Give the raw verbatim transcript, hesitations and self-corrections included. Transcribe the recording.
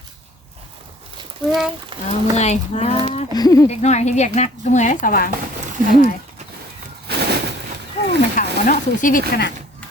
เมื่อย เอาเมื่อย เด็กน้อยที่เวียกนักก็เมื่อยสว่างสบาย โอ้ไม่เฒ่าเนาะสู่ชีวิตขนาด